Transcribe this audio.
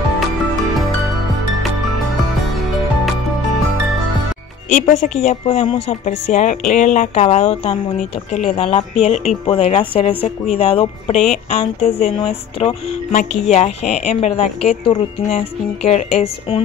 Y pues aquí ya podemos apreciar el acabado tan bonito que le da la piel, el poder hacer ese cuidado pre antes de nuestro maquillaje. En verdad que tu rutina de skincare es un